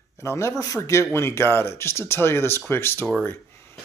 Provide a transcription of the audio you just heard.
And I'll never forget when he got it, just to tell you this quick story.